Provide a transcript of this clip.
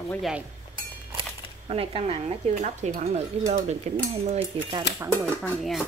Không có dày. Con này cân nặng nó chưa nắp thì khoảng nửa kilo, đường kính 20, chiều cao nó khoảng 10 phân nha.